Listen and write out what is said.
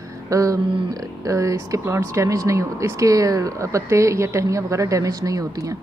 इसके plants damage नहीं होते, इसके पत्ते या टहनियाँ वगैरह डैमेज नहीं होती हैं।